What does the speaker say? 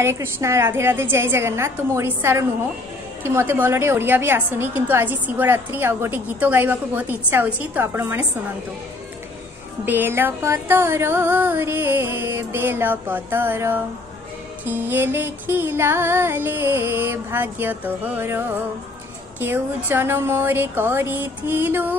ହରେ କୃଷ୍ଣା, ରାଧେ ରାଧେ, ଜୟ ଜଗନ୍ନାଥ। ତ ମୁଁ ଓଡ଼ିଶାର ନୁହଁ କି ମୋତେ ଭଲରେ ଓଡ଼ିଆ ବି ଆସୁନି, କିନ୍ତୁ ଆଜି ଶିବରାତ୍ରି ଆଉ ଗୋଟେ ଗୀତ ଗାଇବାକୁ ବହୁତ ଇଚ୍ଛା ହେଉଛି, ତ ଆପଣମାନେ ଶୁଣନ୍ତୁ। ବେଲପତର ରେ ବେଲପତର, କିଏ ଲେଖିଲା ଲେ ଭାଗ୍ୟ ତୋହର, କେଉଁ ଜନମରେ କରିଥିଲୁ।